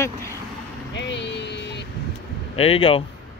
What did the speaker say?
Hey. There you go.